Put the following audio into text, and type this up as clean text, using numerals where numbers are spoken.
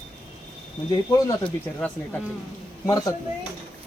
म्हणजे हे पळून जातात बिचारे, रासायनिक टाकले मरतात.